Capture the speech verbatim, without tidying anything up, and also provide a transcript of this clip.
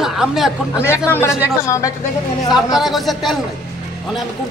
আপনি এখন আমি এক নম্বরে দেখতাম, আমার ব্যাগটা দেখে স্যার তারা কইছে তেল নাই, মানে আমি।